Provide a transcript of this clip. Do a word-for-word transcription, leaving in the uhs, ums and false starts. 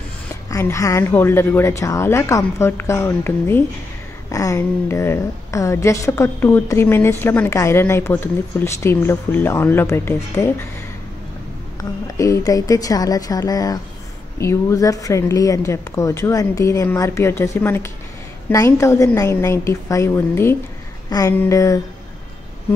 And hand holder కూడా చాలా కంఫర్ట్గా ఉంటుంది. అండ్ జస్ట్ ఒక టూ త్రీ మినిట్స్లో మనకి ఐరన్ అయిపోతుంది ఫుల్ స్టీమ్లో, ఫుల్ ఆన్లో పెట్టేస్తే. ఇదైతే చాలా చాలా యూజర్ ఫ్రెండ్లీ అని చెప్పుకోవచ్చు. అండ్ దీని ఎంఆర్పి వచ్చేసి మనకి nine thousand nine ninety five ఉంది. అండ్.